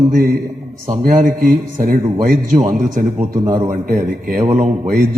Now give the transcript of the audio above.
సమయానికి సరైన వైద్యం అందరూ చనిపోతున్నారు అంటే అది కేవలం వైద్యం.